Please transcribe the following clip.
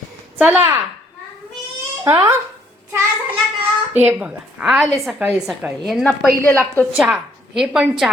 चला. हा. चहा झाला का? हे बघा, आले सकाळी सकाळी. यांना पहिले लागतो चहा. हे पण चहा.